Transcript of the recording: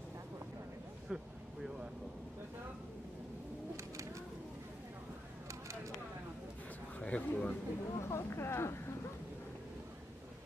还喝呢。好可爱。